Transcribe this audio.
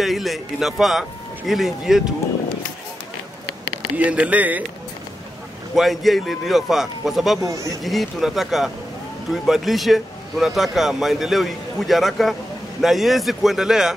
Ile inafaa ili nchi yetu iendelee kwa njia ile iliyofaa, kwa sababu nchi hii tunataka tuibadilishe, tunataka maendeleo ikuja haraka na iwezi kuendelea.